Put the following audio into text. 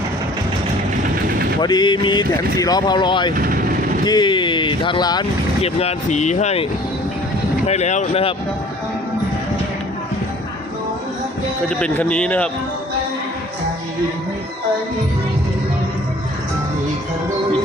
พอดีมีแถมสี่ล้อเพลาลอย ที่ทางร้านเก็บงานสีให้แล้วนะครับ ก็จะเป็นคันนี้นะครับ